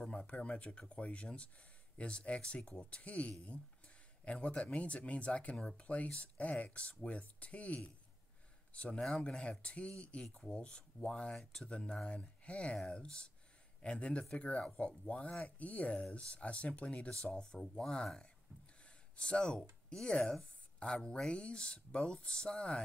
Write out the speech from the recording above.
For my parametric equations is x equal t. And what that means, it means I can replace x with t. So now I'm going to have t equals y to the 9 halves. And then to figure out what y is, I simply need to solve for y. So if I raise both sides